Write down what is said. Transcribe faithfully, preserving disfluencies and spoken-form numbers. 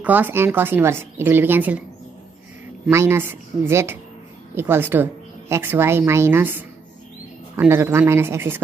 Cos and cos inverse, it will be cancelled. Minus z equals to xy minus under root one minus x square.